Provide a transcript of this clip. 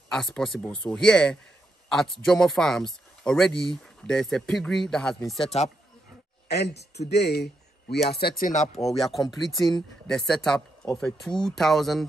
as possible. So here at Dwomoh Farms, already there's a piggery that has been set up, and today we are setting up, or we are completing the setup of a 2,000